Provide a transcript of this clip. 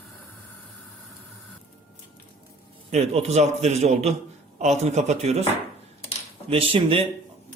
Evet, 36 derece oldu. Altını kapatıyoruz. Ve şimdi